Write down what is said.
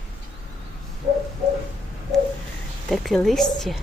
Таке листя.